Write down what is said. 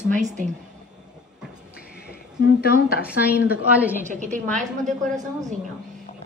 Mas tem. Então tá saindo da... Olha, gente, aqui tem mais uma decoraçãozinha, ó.